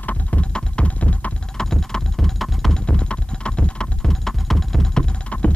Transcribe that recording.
(no speech)